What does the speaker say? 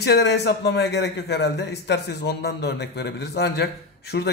İlçeleri hesaplamaya gerek yok herhalde. İsterseniz ondan da örnek verebiliriz. Ancak şurada